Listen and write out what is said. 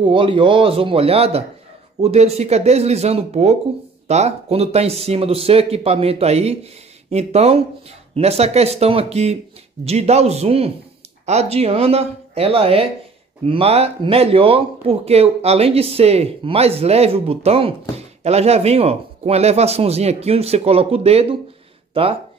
Oleosa ou molhada, o dedo fica deslizando um pouco, tá? Quando tá em cima do seu equipamento aí. Então, nessa questão aqui de dar o zoom, a Diana, ela é melhor, porque além de ser mais leve o botão, ela já vem, ó, com elevaçãozinha aqui onde você coloca o dedo, tá?